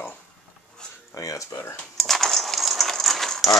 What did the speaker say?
I think that's better.